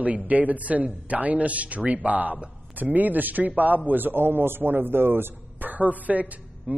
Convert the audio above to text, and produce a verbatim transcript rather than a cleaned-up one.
Davidson Dyna Street Bob. To me, the Street Bob was almost one of those perfect